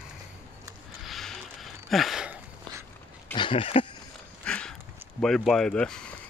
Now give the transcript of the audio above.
Bye-bye, да?